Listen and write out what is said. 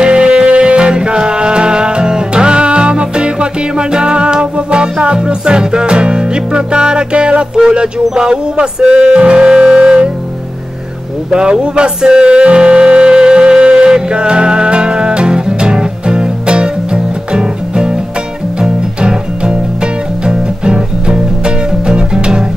Não, não fico aqui, mas não vou voltar pro sertão e plantar aquela folha de uba-uba seca, uba-uba seca.